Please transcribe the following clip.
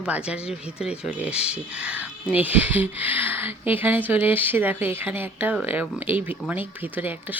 বাজারের ভিতরে চলে এসেছি। এখানে চলে এসেছি। দেখো এখানে একটা এই অনেক ভিতরে একটা।